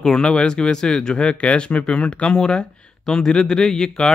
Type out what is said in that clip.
Corona virus की वजह से जो है कैश में पेमेंट कम हो रहा है, तो हम धीरे धीरे ये कार्ड।